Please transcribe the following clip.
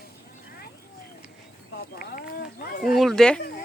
Kul de.